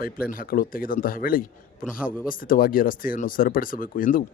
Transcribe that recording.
Pipeline ಹಾಕಲು ತೆಗೆದಂತಹ ವೇಳೆ ಪುನಃ ವ್ಯವಸ್ಥಿತವಾಗಿ ರಸ್ತೆಯನ್ನು ಸರಿಪಡಿಸಬೇಕು ಎಂದು.